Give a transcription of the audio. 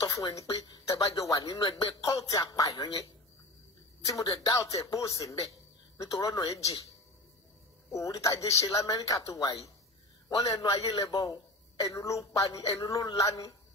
Sọ fún ẹni pé tẹ́ bá jọ wà nínú ẹgbẹ́ cult apààyàn yẹn tí mo dẹ̀ dá ọ̀tẹ̀ pé òsì ń bẹ̀ nítorí ọ̀nà ẹ̀ jì. Òun rí tájé ṣe l'Amẹ́ríkà tó wà yìí. Wọ́n lẹ́nu ayé lẹ́bọ̀ o, ẹnu ló ń pani, ẹnu ló ń lani.